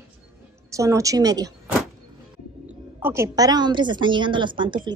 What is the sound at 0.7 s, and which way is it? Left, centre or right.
Speech, centre.